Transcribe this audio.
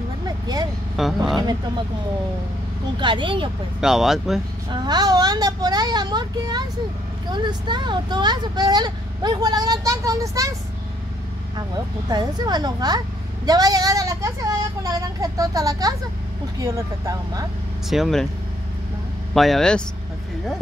Me quiere. Ajá. Porque me toma como con cariño, pues. Cabal, pues. Ajá, o anda por ahí, amor, ¿qué hace? ¿Qué dónde está? O todo eso. Pero él, oye, hijo de la gran tanta, ¿dónde estás? Ah, bueno, puta, él se va a enojar. Ya va a llegar a la casa, va a llegar con la gran jetota a la casa, porque yo lo he tratado mal. Sí, hombre. Vaya, ves. Así es.